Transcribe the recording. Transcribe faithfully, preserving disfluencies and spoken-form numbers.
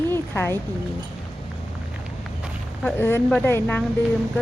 ขายดี เผอิญบ่ได้นั่งดื่มก็